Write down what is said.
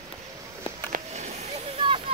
This is awesome!